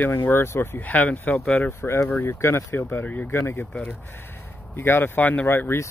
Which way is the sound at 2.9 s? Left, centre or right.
Left.